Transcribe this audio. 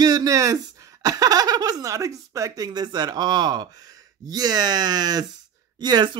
Goodness! I was not expecting this at all. Yes! Yes,